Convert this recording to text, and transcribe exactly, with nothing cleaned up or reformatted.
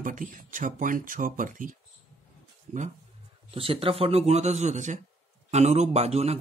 પરથી છ પોઈન્ટ છ પરથી, બરાબર? તો ક્ષેત્રફળનો ગુણોત્તર શું થશે? અનુરૂપ બાજુઓના.